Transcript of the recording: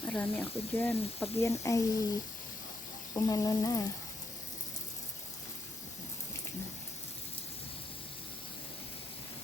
Marami ako dyan. Pag yan ay umano na.